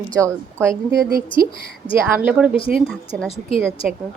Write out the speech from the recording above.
কয়েকদিন থেকে দেখছি যে আনলে পরে বেশি দিন থাকছে না, শুকিয়ে যাচ্ছে একদম।